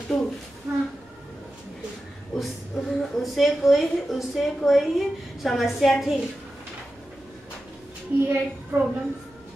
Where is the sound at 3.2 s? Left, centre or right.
Centre.